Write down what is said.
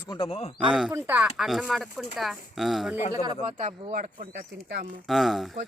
అడుక్కుంటా, అన్నం అడుక్కుంటా, 2 ఇళ్ళు కడపోతా, భూ అడుక్కుంటా తింటాము.